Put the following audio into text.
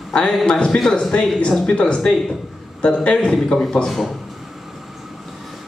My spiritual state is a spiritual state that everything becomes impossible.